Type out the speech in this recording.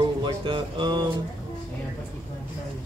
Like that.